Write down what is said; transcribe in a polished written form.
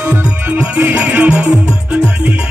(no speech)